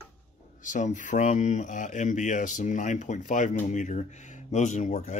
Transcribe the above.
Some from MBS, some 9.5 millimeter. Those didn't work. I